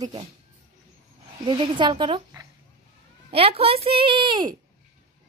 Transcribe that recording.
दीदी की चाल करो। ए खुशी।